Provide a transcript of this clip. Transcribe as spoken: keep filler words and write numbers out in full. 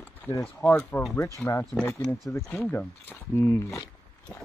that it's hard for a rich man to make it into the kingdom. Mm.